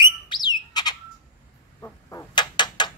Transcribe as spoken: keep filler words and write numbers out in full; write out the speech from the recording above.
(no speech)